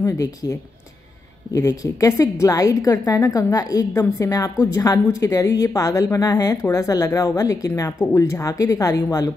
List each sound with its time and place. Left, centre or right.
0.0 s a woman's voice: left